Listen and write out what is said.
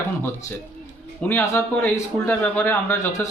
এখন হচ্ছে। উনি আসার পর এই স্কুলটার ব্যাপারে আমরা যথেষ্ট।